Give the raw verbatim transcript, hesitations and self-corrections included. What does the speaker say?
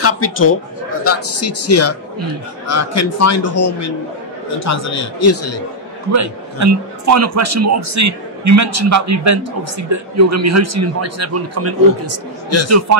Capital that sits here mm. uh, can find a home in, in Tanzania easily. Great. Yeah. And final question, well, obviously, you mentioned about the event, obviously, that you're going to be hosting, inviting everyone to come in August. Yes. Just do a final